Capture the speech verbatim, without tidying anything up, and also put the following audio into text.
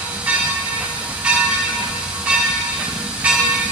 (no speech)